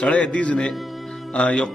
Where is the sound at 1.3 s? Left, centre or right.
Left.